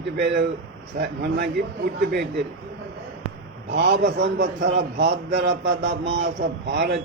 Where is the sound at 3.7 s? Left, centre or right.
Right.